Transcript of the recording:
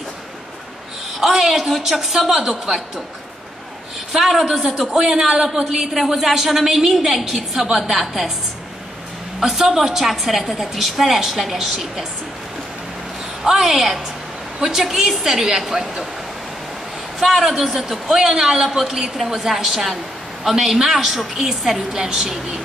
Ahelyett, hogy csak szabadok vagytok, fáradozzatok olyan állapot létrehozásán, amely mindenkit szabaddá tesz. A szabadság szeretetet is feleslegessé teszi. Ahelyett, hogy csak észszerűek vagytok, fáradozzatok olyan állapot létrehozásán, amely mások észszerűtlenségét.